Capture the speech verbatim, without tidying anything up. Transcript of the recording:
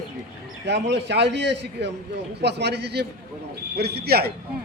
त्यामुळे शालेय शिक उपासमारीची जी परिस्थिती आहे.